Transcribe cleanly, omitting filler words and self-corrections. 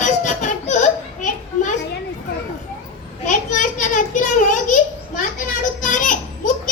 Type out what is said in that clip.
ಕಷ್ಟಪಟ್ಟು head master ಹತ್ತಿರ ಹೋಗಿ ಮಾತನಾಡುತ್ತಾರೆ. ಮುಖ್ಯ.